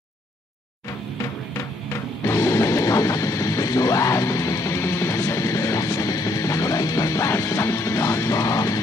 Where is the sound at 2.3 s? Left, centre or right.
Left.